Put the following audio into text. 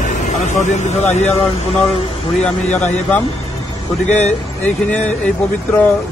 আমি 6 দিন পিছত আহি আৰু আমি পুনৰ ঘূৰি আমি ইয়াত আহি পাম। গতিকে এইখিনিয়ে এই পবিত্ৰ।